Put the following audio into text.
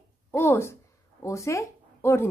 ओस, ओ से ओढ़नी।